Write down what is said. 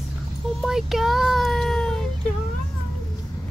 Oh my God.